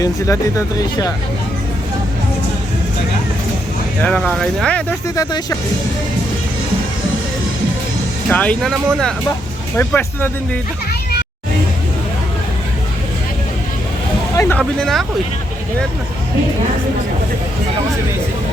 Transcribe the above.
Yun sila Tita Trisha. Yan, nakakain. Ay, there's Tita Trisha. Kain na na muna. Aba, may pwesto na din dito. Ay, nakabili na ako eh. Bayad na.